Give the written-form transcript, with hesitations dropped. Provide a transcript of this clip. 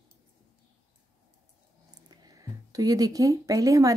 तो ये देखें, पहले हमारे